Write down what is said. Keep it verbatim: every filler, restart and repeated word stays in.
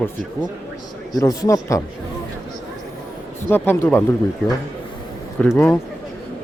볼 수 있고, 이런 수납함, 수납함도 만들고 있고요. 그리고.